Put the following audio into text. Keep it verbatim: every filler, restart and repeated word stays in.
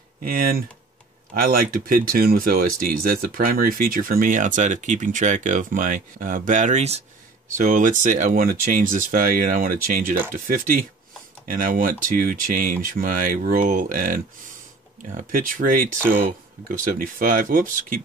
And I like to P I D tune with O S Ds. That's the primary feature for me outside of keeping track of my uh, batteries. So let's say I want to change this value and I want to change it up to fifty. And I want to change my roll and uh, pitch rate. So I go seventy-five. Whoops, keep